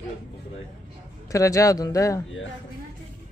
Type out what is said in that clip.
Kıracaktın da. Ya.